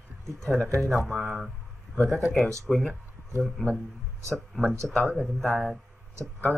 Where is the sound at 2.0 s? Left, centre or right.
Centre.